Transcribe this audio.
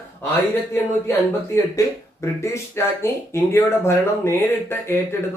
1858 British രാജ്ഞി ഇന്ത്യയുടെ ഭരണം നേരിട്ട് ഏറ്റെടുത്തത്.